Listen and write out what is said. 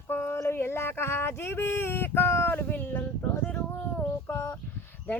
కోలు ఎల్లాక హాజీబీ కోలు బిల్లంతో తిరుగు.